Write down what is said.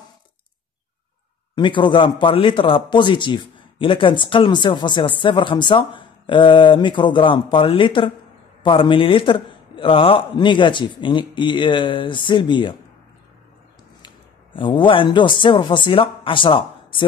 Microgramme par litre راه positif. الا كانت قل من 0.05 microgramme par litre par millilitre راها négatif، يعني سلبية. هو عنده 0.10.